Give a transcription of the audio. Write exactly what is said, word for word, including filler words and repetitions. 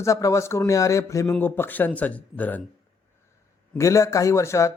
चा प्रवास करून येणारे फ्लेमिंगो पक्ष्यांचं धरण. गेल्या काही वर्षात.